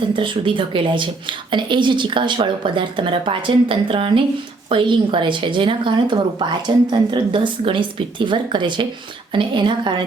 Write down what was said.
તંત્ર સુધી ધકેલાય છે અને એ જ ચિકાશવાળો પદાર્થ તમારા પાચન તંત્રને ઓઇલિંગ કરે છે, જેના કારણે તમારું પાચન તંત્ર 10 ગણી સ્પીડથી વર્ક કરે છે અને એના કારણે.